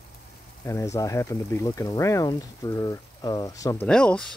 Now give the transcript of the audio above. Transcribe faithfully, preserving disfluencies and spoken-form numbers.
And as I happen to be looking around for uh, something else,